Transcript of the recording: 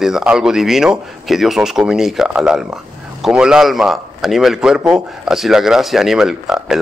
Algo divino que Dios nos comunica al alma. Como el alma anima el cuerpo, así la gracia anima el